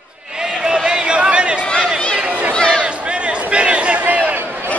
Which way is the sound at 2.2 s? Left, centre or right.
Right.